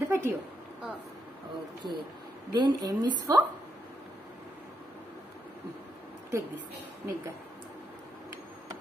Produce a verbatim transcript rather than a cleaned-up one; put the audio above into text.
පැටියෝ? ඔව්. Okay. Then M is for? Take this. මේක ගන්න.